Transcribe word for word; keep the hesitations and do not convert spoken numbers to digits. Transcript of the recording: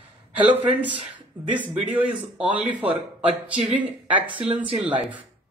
Hello friends, this video is only for achieving excellence in life.